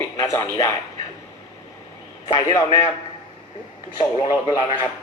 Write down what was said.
ปิดหน้าจอนี้ได้ ไฟล์ที่เราแนบ ส่งลงระบบไปแล้วนะครับ